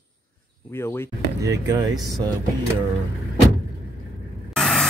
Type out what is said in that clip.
We are waiting. Yeah, guys, we are.